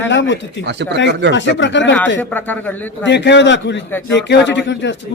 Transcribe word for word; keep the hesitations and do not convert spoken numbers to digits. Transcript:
लांब होते ती. असे प्रकार घडतात. असे प्रकार घडते. नाही, असे प्रकार घडले तर देखावे दाखवले, देखाव्याच्या त्याच्यावर कारवाई- ठिकाणी जास्त.